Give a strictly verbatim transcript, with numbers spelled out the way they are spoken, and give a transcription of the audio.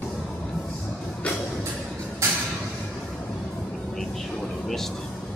Make sure the wrist.